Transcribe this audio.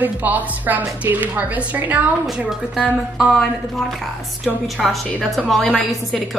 Big box from Daily Harvest right now, which I work with them on the podcast. Don't be trashy. That's what Molly and I used to say to